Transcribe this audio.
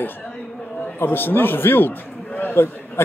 אבער ס'איז נישט ווילד. Like, I